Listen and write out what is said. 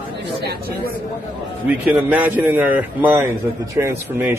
We can imagine in our minds that the transformation.